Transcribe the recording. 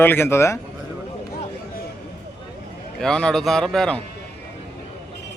రోజులకి ఇంతదా? ఏమన్నా అడుగుతున్నారా బేరం?